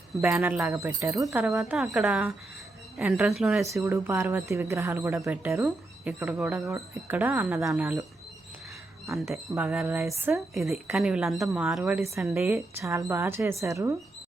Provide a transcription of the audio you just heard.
Banner లాగా పెట్టారు. తర్వాత అక్కడ ఎంట్రన్స్లోనే శివుడు పార్వతి విగ్రహాలు కూడా పెట్టారు. ఇక్కడ అన్నదానాలు అంతే, బగారా రైస్ ఇది. కానీ వీళ్ళంతా మార్వాడీస్ అండి, చాలా బాగా చేశారు.